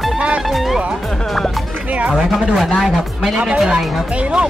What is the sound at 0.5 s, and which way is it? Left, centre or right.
Speech, centre.